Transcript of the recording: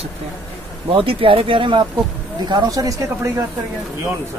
सकते हैं। बहुत ही प्यारे प्यारे मैं आपको दिखा रहा हूँ सर। इसके कपड़े की बात करेंगे। Rayon sir.